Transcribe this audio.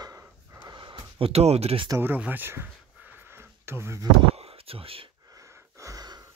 O to odrestaurować, to by było coś.